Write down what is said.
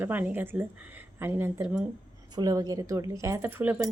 पाणी घातलं आणि नंतर मग फुलं वगैरे तोडली. काय आता फुलं पण.